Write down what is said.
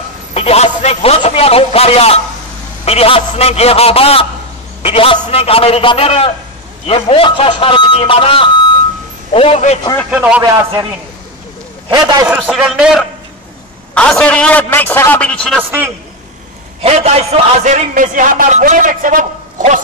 Պիտի հասցնենք ոչ միայն Հունգարիա, պիտի հասցնենք Եվրոպա, պիտի հասցնենք Ամերիկաները եւ ողջ աշխարհը պիտի իմանա ով է թուրքն, ով է ազերին։ Հետ այսու, սիրելիներ, ազերիի հետ մենք սեղան պիտի չնստենք։ Հետ այսու ազերին մեզի համար որևէ ձևով։